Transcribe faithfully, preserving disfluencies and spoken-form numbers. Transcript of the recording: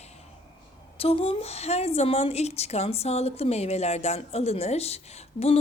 Tohum her zaman ilk çıkan sağlıklı meyvelerden alınır. Bunu